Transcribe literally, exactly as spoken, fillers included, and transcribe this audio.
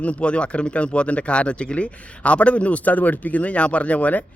പോകാതെ ആക്രമിക്കാൻ പോകാത്തതിന്റെ കാരണം വെച്ചെങ്കിൽ അവിടെ പിന്നെ ഉസ്താദ് പഠിപ്പിക്കുന്നത് ഞാൻ പറഞ്ഞ പോലെ.